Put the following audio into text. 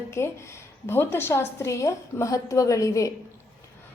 ಭೌತಶಾಸ್ತ್ರೀಯ ಮಹತ್ವಗಳಿವೆ.